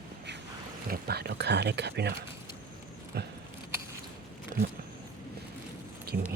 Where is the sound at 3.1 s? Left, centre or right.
Right.